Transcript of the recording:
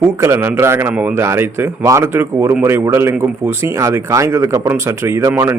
பூக்களை நன்றாக நம்ம வந்து அரைத்து வாரத்திற்கு ஒரு முறை உடலெங்கும் பூசி அது காய்ந்ததுக்கப்புறம் சற்று இதமான